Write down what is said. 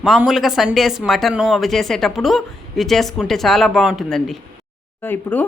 మామూలుగా Sundays mutton అవి చేసేటప్పుడు ఇవి చేసుకుంటే చాలా బాగుంటుందండి. ఇప్పుడు.